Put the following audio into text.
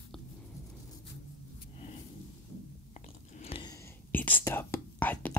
It stopped. I